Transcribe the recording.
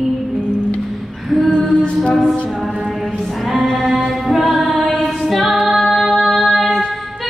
Whose broad stripes and bright stars.